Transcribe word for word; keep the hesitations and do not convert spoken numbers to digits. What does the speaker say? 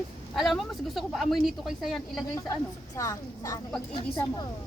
Alam mo, mas gusto ko pa amoy nito kaysa yan ilagay sa ano. Sa, saan? Pag igisa mo.